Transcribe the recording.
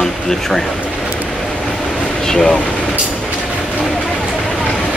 The tram. So.